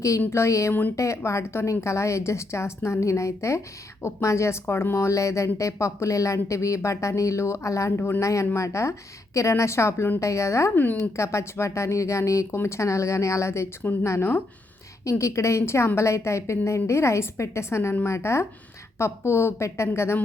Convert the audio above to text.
ఇంట్లో ఏముంటే వాటితో ఇంకా అలా అడ్జస్ట్ చేస్తున్నాను నేనైతే. ఉప్మా చేసుకోవడమో లేదంటే పప్పులు ఇలాంటివి, బఠానీలు అలాంటివి ఉన్నాయన్నమాట. కిరాణా షాపులు ఉంటాయి కదా, ఇంకా పచ్చి బఠానీలు కానీ కొమ్ముచనాలు కానీ అలా తెచ్చుకుంటున్నాను. ఇంక ఇక్కడ ఏంచి అంబలైతే అయిపోయిందండి. రైస్ పెట్టేశాను అనమాట. పప్పు పెట్టాను కదా.